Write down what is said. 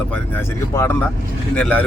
ഞാൻ ശരിക്കും പാടണ്ട, പിന്നെ എല്ലാവരും.